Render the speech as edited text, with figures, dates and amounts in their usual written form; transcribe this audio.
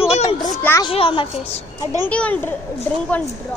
Splash on my face. I didn't even drink one drop.